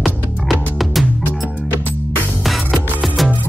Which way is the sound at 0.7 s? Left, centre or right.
Centre.